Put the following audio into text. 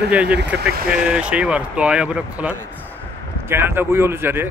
Derece bir köpek şeyi var, doğaya bırakılan. Genelde bu yol üzeri.